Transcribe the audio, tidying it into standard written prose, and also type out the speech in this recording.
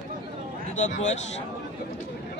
দুদাঁত বয়স।